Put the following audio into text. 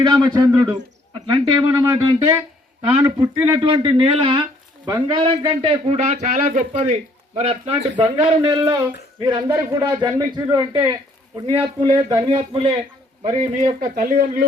శ్రీరామచంద్రుడు. అట్లంటే ఏమన్నమాట అంటే తాను పుట్టినటువంటి నేల బంగారం కంటే కూడా చాలా గొప్పది. మరి అట్లాంటి బంగారు నేలలో మీరందరూ కూడా జన్మించారు అంటే పుణ్యాత్ములే, ధన్యాత్ములే. మరి మీ యొక్క తల్లిదండ్రులు.